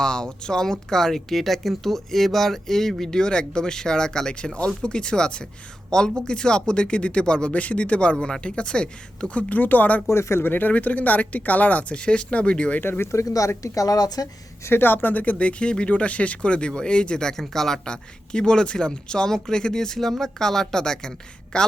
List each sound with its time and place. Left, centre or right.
0.0 s speech: centre
7.5 s speech: left
9.5 s speech: left
10.3 s speech: left
10.7 s speech: left
11.9 s speech: left
12.8 s speech: left
14.7 s speech: left
15.2 s speech: left; by 17.7 s centre
17.8 s speech: left